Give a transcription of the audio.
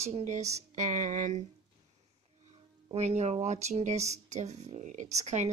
This, and when you're watching this, it's kind